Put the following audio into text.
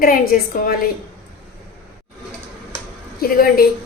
Grind చేసుకోవాలి. ఇదిగోండి.